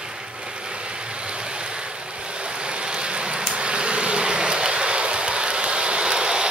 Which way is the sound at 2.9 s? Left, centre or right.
Right.